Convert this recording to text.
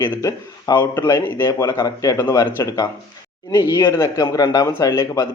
ചെയ്തിട്ട് outer line ഇതേപോലെ കറക്റ്റായിട്ടൊന്ന് വരച്ചെടുക്കാം. ഇനി ഈ ഒരു നെക്ക് നമുക്ക് രണ്ടാമത്തെ സൈഡിലേക്ക്.